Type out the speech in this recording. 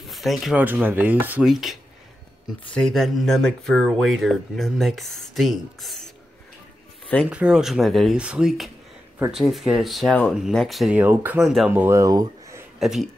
Thank you for watching my video this week. And say that nutmeg for a waiter. Nutmeg stinks. Thank you for watching my video this week. For a chance to get a shout out next video, comment down below. If you